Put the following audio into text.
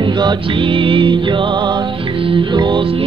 Chillan los.